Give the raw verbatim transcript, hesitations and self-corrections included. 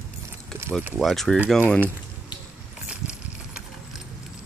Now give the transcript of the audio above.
Look, watch where you're going.